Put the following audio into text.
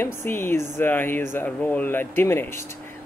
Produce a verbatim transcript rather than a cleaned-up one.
Sees uh, his role diminished.